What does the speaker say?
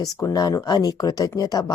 చేసుకున్నాను అని కృతజ్ఞత.